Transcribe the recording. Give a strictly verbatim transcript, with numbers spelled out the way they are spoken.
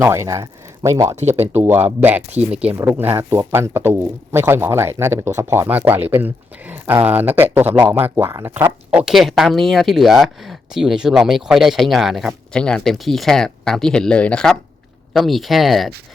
น่อยนะ ไม่เหมาะที่จะเป็นตัวแบกทีมในเกมรุกนะฮะตัวปั้นประตูไม่ค่อยเหมาะเท่าไหร่ น่าจะเป็นตัว support มากกว่า หรือเป็น นักเตะตัวสำรองมากกว่านะครับ โอเค ตามนี้นะที่เหลือที่อยู่ในชุดเราไม่ค่อยได้ใช้งานนะครับ ใช้งานเต็มที่แค่ตามที่เห็นเลยนะครับ ก็มีแค่